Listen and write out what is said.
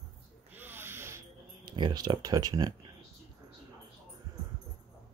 I gotta stop touching it.